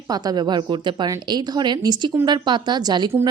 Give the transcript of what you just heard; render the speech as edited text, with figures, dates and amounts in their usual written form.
পাতা ব্যবহার করতে পারেন। এই ধরেন মিষ্টি কুমড়ার পাতা, জালি কুমড়ার।